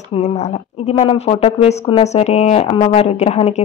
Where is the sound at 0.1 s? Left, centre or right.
Left.